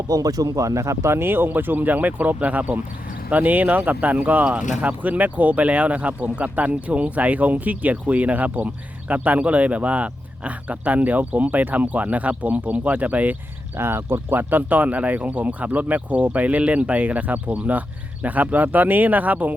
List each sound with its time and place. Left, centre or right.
0.6 s speech: right
13.7 s speech: right